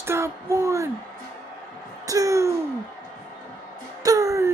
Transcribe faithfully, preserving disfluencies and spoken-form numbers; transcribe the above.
Stop. One, two, three.